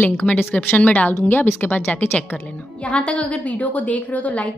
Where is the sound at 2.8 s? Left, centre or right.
Centre.